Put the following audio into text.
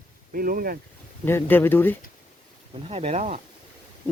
ไม่รู้เหมือนกัน เดินไปดูดิ มันหายไปแล้วอ่ะ